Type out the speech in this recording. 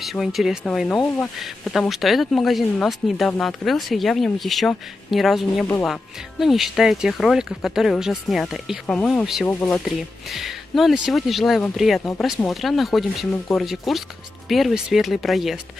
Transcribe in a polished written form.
Всего интересного и нового, потому что этот магазин у нас недавно открылся, я в нем еще ни разу не была. Но не считая тех роликов, которые уже сняты. Их, по-моему, всего было 3. Ну а на сегодня желаю вам приятного просмотра. Находимся мы в городе Курск, первый светлый проезд.